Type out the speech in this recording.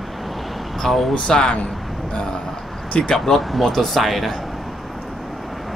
เขาสร้าง ที่กลับรถมอเตอร์ไซค์นะ